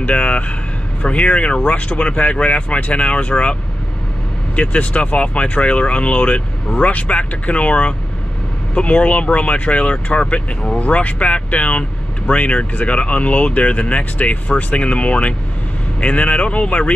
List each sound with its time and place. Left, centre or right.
0.0 s speech: left
4.6 s speech: left
10.3 s speech: centre
10.8 s speech: left